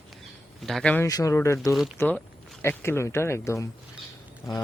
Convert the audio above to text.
ঢাকা ময়মনসিংহ রোডের দূরত্ব 1 কিলোমিটার, একদম।